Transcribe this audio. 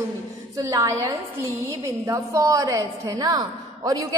So lions live in the forest, है ना? और you can